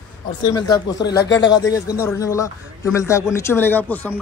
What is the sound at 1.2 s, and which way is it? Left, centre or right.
Speech, left.